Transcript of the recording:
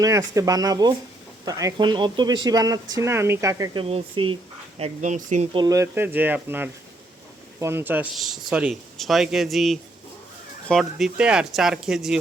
আজকে বানাবো। তো এখন অত বেশি বানাচ্ছি না, আমি কাকাকে বলছি একদম সিম্পল ওয়েতে যে আপনার 6 কেজি খড় দিতে আর 4 কেজি।